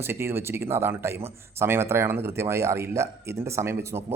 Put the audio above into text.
Set ചെയ്ത് വെച്ചിരിക്കുന്നത് അതാണ് ടൈം. സമയം എത്രയാണെന്ന് കൃത്യമായി അറിയില്ല. ഇതിന്റെ സമയം വെച്ച് നോക്കുമ്പോൾ.